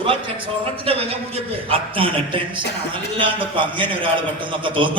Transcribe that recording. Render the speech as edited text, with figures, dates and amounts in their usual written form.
സ്വർണത്തിന്റെ വില കൂടിയപ്പോ. അതാണ് ടെൻഷനാണ്. അല്ലാണ്ട് ഇപ്പൊ അങ്ങനെ ഒരാൾ പെട്ടെന്നൊക്കെ തോന്നുന്നു.